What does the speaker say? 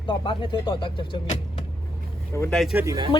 ต่อปลั๊กเนี่ยเธอต่อจากเจอมิน แต่วันใดเชิดอีกนะ